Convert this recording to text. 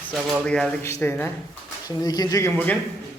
Sabah oldu, geldik işte yine. Şimdi ikinci gün bugün.